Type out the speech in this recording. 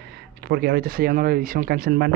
Porque ahorita está llegando la edición Kanzenban.